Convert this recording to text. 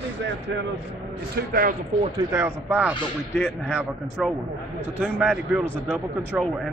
These antennas in 2004, 2005, but we didn't have a controller. So Tunematic built us a double controller and